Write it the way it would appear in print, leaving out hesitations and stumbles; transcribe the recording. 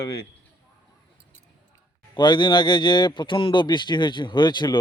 কয়েকদিন আগে যে প্রচণ্ড বৃষ্টি হয়েছিল।